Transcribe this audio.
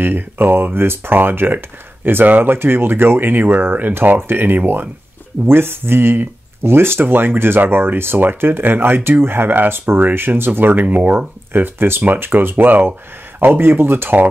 Of this project is that I'd like to be able to go anywhere and talk to anyone. With the list of languages I've already selected, and I do have aspirations of learning more if this much goes well, I'll be able to talk.